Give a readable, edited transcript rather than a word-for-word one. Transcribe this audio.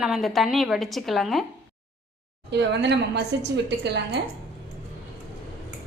நம்ம இந்த தண்ணியை வடிச்சுக்கலாங்க. இதை வந்து நம்ம மசிச்சு விட்டுக்கலாங்க.